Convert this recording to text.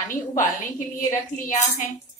पानी उबालने के लिए रख लिया है।